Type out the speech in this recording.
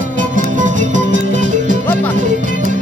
Opa!